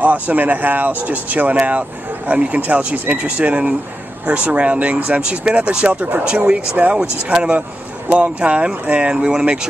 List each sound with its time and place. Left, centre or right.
0.0 s speech: right